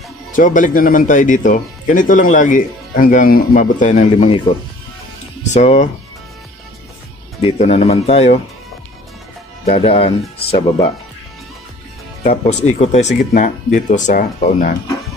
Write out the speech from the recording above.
So balik na naman tayo dito. Ganito lang lagi hanggang umabot tayo ng 5 ikot. So dito na naman tayo dadaan sa baba. Tapos ikot tayo sa gitna dito sa paunahan.